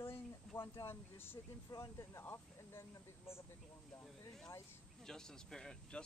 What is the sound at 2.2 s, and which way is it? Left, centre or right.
Speech, left.